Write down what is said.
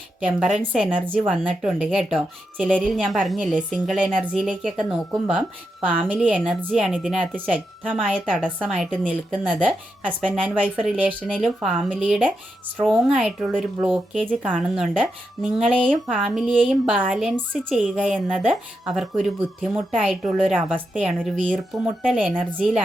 Temperance energy വന്നിട്ടുണ്ട് കേട്ടോ. ചിലരിൽ ഞാൻ പറഞ്ഞില്ലേ, സിംഗിൾ എനർജിയിലേക്കൊക്കെ നോക്കുമ്പം ഫാമിലി എനർജിയാണ് ഇതിനകത്ത് ശക്തമായ തടസ്സമായിട്ട് നിൽക്കുന്നത്. Husband and wife റിലേഷനിലും ഫാമിലിയുടെ സ്ട്രോങ് ആയിട്ടുള്ളൊരു ബ്ലോക്കേജ് കാണുന്നുണ്ട്. നിങ്ങളെയും ഫാമിലിയെയും ബാലൻസ് ചെയ്യുക എന്നത് അവർക്കൊരു ബുദ്ധിമുട്ടായിട്ടുള്ളൊരു അവസ്ഥയാണ്. ഒരു വീർപ്പുമുട്ടൽ എനർജിയിലാണ്.